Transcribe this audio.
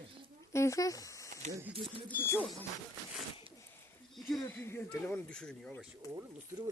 Hı hı. Belki götürebilir. Bir kere öpeyim gel. Telefonu düşürün yavaş. Oğlum ısırıver.